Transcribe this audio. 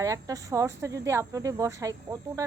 আর একটা শর্টস যদি আপলোডে বসাই কতটা।